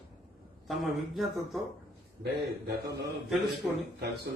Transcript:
తమ విజ్ఞతతో అంటే గతంలో తెలుసుకొని కలిసి.